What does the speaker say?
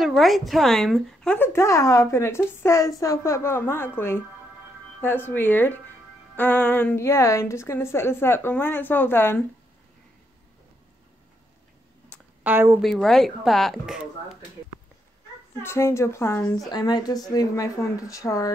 The right time. How did that happen? It just set itself up automatically. That's weird. And yeah, I'm just gonna set this up, and when it's all done, I will be right back. Change of plans. I might just leave my phone to charge.